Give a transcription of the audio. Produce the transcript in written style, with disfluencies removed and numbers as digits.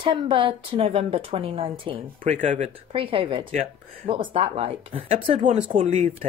September to November 2019. Pre-COVID. Pre-COVID. Yeah. What was that like? Episode 1 is called Leave.